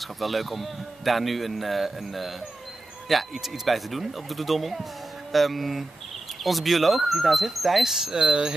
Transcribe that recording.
Wel leuk om daar nu iets bij te doen op de Dommel. Onze bioloog die daar zit, Thijs,